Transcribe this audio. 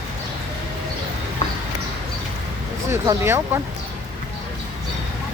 ไปซื้อข้าวเหนียวก่อน